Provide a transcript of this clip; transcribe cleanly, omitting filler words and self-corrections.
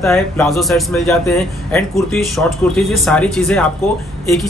है, palazzo sets मिल जाते हैं एंड कुर्ती, शॉर्ट कुर्तीज, ये सारी चीजें आपको एक ही।